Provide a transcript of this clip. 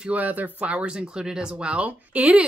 Few other flowers included as well. It